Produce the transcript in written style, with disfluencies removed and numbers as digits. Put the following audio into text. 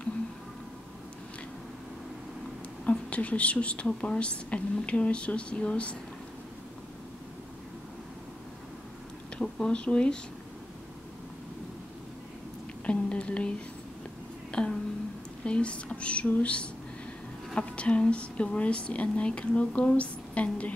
After the shoes toe box and material shoes used, toe box with, and the list of shoes. Uptimes you will see a Nike logos and.